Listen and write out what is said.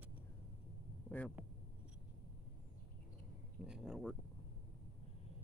Well, yeah, that'll work.